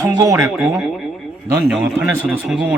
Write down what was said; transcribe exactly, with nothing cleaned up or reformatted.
성공을 했고 넌 영화판에서도 성공을.